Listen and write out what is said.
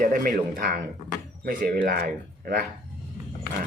จะได้ไม่หลงทาง ไม่เสียเวลาอยู่เห็นไหม